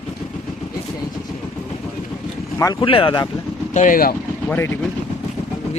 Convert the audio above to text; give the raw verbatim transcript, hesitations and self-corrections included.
एकशे ऐंशी. माल कुठला आहे दादा आपला? तळेगाव. व्हरायटी कोणती?